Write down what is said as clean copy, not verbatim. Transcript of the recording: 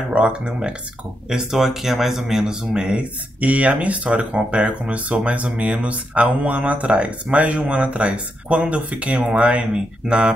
Rock, New Mexico. Eu estou aqui há mais ou menos um mês e a minha história com au pair começou mais ou menos há um ano atrás, mais de um ano atrás, quando eu fiquei online na